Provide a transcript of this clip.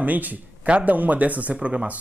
Cada uma dessas reprogramações.